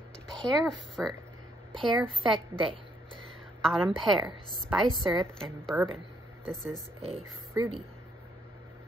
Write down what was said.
Pearfect Day. Autumn pear, spice syrup, and bourbon. This is a fruity.